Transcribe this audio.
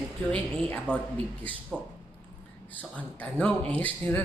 Q&A about Bigkis po. So, ang tanong is, nire